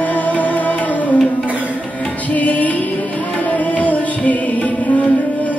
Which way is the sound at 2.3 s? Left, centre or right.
Left.